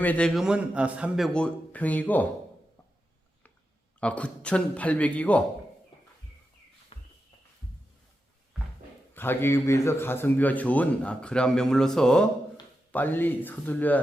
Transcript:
대금은 305평이고 9,800이고 가격에 비해서 가성비가 좋은 그러한 매물로서 빨리 서둘러야.